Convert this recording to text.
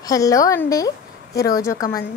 hello అండి, ఈరోజు ఒక మంచి